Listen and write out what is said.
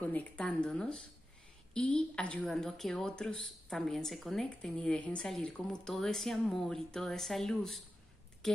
Conectándonos y ayudando a que otros también se conecten y dejen salir como todo ese amor y toda esa luz.